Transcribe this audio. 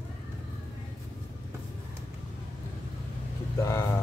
Kita